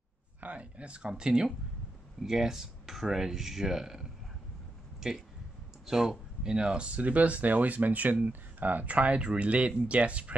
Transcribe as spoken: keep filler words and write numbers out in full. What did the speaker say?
Hi, let's continue. Gas pressure. Okay, so in our syllabus, they always mention uh, try to relate gas pressure.